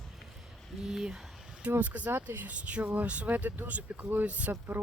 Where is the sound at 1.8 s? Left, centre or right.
Centre.